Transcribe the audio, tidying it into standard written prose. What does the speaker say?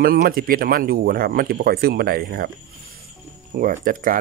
มันสิปิดน้ำมันอยู่นะครับ มันสิบ่ค่อยซึมปานใดนะครับ ผมก็จัดการ